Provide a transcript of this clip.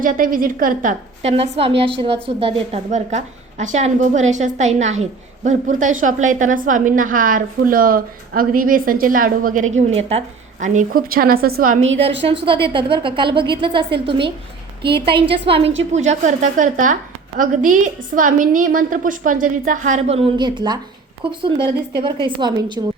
ज्या त्या व्हिजिट करतात त्यांना स्वामी आशीर्वादसुद्धा देतात बरं का. असे अनुभव बऱ्याचशाच ताईंना आहेत. भरपूर ताई शॉपला येताना स्वामींना हार, फुलं, अगदी बेसनचे लाडू वगैरे घेऊन येतात आणि खूप छान असं स्वामी दर्शनसुद्धा देतात बरं का. काल बघितलंच असेल तुम्ही की ताईंच्या स्वामींची पूजा करता करता अगदी स्वामींनी मंत्रपुष्पांजलीचा हार बनवून घेतला. खूप सुंदर दिसते बरं का ही स्वामींची मूर्ती.